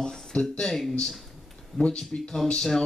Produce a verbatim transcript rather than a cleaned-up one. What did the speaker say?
the things which become sound.